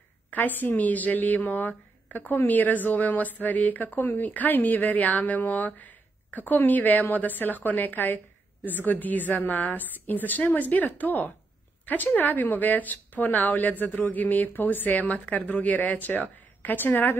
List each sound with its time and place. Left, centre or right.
0.3 s a woman's voice: left